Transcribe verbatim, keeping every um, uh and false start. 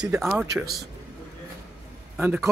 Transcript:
See the arches and the.